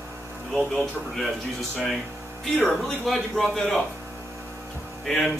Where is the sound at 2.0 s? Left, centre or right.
Right.